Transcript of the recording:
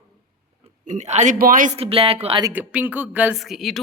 అది బాయ్స్కి బ్లాక్, అది పింక్ గర్ల్స్కి. ఇటు.